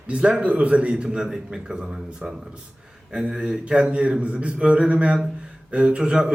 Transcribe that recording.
Bizler de özel eğitimden ekmek kazanan insanlarız. Yani kendi yerimizde biz öğrenemeyen çocuğa.